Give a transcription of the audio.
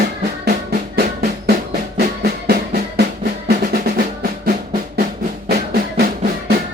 (no speech)